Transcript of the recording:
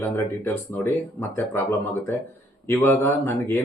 ಇಲ್ಲಾಂದ್ರೆ ಡೀಟೇಲ್ಸ್ ನೋಡಿ ಮತ್ತೆ ಪ್ರಾಬ್ಲಮ್ ಆಗುತ್ತೆ. ಇವಾಗ ನನಗೆ.